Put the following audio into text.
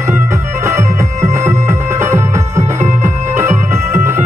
(no speech)